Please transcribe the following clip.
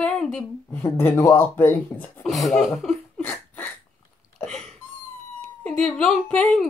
Peints, des Des noirs peints, ça fait blanc. Des blancs peints.